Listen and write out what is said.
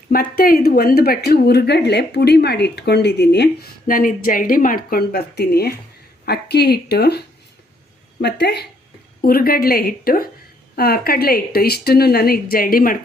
ಮತ್ತು ಇದು ಒಂದು ಬಟ್ಲು ಹುರ್ಗಡ್ಲೆ ಪುಡಿ ಮಾಡಿ ಇಟ್ಕೊಂಡಿದ್ದೀನಿ. ನಾನು ಇದು ಜಲ್ಡಿ ಮಾಡ್ಕೊಂಡು ಬರ್ತೀನಿ. ಅಕ್ಕಿ ಹಿಟ್ಟು ಮತ್ತು ಹುರ್ಗಡ್ಲೆ ಹಿಟ್ಟು, ಕಡಲೆ ಹಿಟ್ಟು ಇಷ್ಟನ್ನು ನಾನು ಈಗ ಜಲ್ಡಿ ಮಾಡ್ಕೊಂಡು.